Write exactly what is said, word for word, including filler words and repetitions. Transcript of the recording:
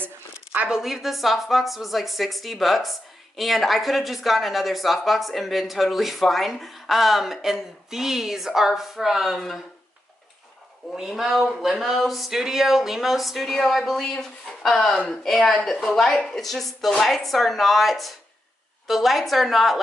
I believe the softbox was like sixty bucks, and I could have just gotten another softbox and been totally fine. Um, and these are from Limo, Limo Studio, Limo Studio, I believe. Um, and the light, it's just, the lights are not, the lights are not